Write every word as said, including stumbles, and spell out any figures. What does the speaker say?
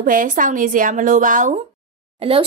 ပဲစောင့်နေစရာမလိုပါဘူး။အလုပ်